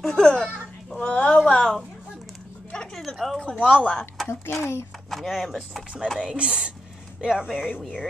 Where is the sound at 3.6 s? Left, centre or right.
Left.